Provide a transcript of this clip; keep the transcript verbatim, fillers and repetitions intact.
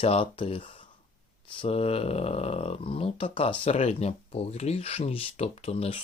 Це, ну, така середня погрішність, тобто не.